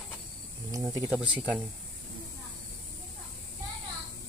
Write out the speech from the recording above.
Ini nanti kita bersihkan.